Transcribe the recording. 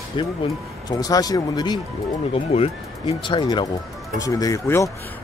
대부분 종사하시는 분들이 오늘 건물 임차인이라고 보시면 되겠고요.